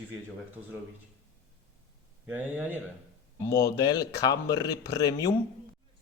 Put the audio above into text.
Wiedział, jak to zrobić. Ja nie wiem. Model Camry Premium.